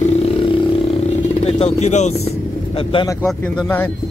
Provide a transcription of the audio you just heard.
Little kiddos at 10 o'clock in the night.